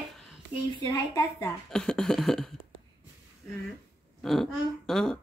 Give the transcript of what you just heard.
얘 입술 핥았어. 응. 응? 응. 응.